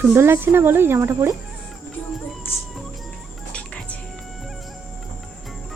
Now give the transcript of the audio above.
সুন্দর লাগছে না বলো এই জামাটা পরে? ঠিক আছে।